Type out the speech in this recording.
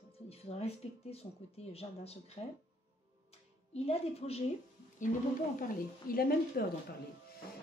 Il faudra respecter son côté jardin secret. Il a des projets, il ne veut pas en parler. Il a même peur d'en parler.